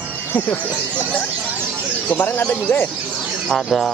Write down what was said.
Kemarin ada juga ya? Ada.